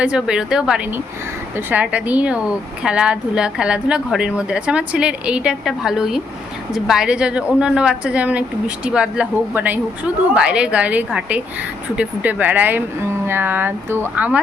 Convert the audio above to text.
হয়েছে, ও বেরোতেও পারেনি। তো সারাটা দিন ও খেলাধুলা খেলাধুলা ঘরের মধ্যে আছে। আমার ছেলের এইটা একটা ভালোই যে বাইরে যা অন্যান্য বাচ্চা যেমন একটু বৃষ্টি বাদলা হোক বা নাই হোক, শুধু বাইরে গায়ে ঘাটে ছুটে ফুটে বেড়ায়। তো আমার